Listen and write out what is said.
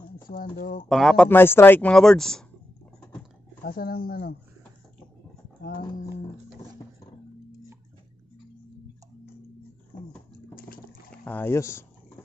Nice one, Dok. Pangapat na strike mga birds. Asa nang ano? Ang Ayos.